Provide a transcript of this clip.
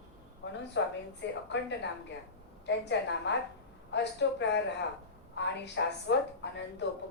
म्हणून स्वामींचे अखंड नाम घ्या. त्यांच्या नामात अष्टोप्रहार राहा आणि शाश्वत अनंत.